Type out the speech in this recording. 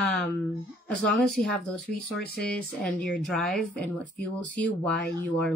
As long as you have those resources and your drive and what fuels you, why you are